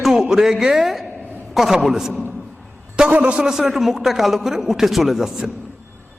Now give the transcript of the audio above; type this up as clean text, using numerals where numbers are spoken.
একটু রেগে কথা বলেছেন। তখন রাসূলুল্লাহ একটু মুখটা কালো করে উঠে চলে যাচ্ছেন।